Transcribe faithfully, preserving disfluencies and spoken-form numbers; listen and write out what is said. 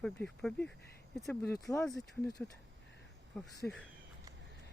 Побіг, побіг. І це будуть лазити вони тут по всіх.